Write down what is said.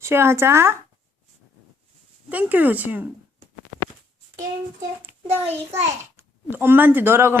Share하자. Thank you요, 지금. 너 이거 해. 엄마한테 너라고.